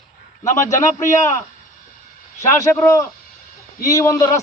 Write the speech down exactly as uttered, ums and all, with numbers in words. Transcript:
ನಮ್ಮ ಜನಪ್ರಿಯ ಶಾಸಕರು ಈ ಒಂದು ರಸ್ತೆ.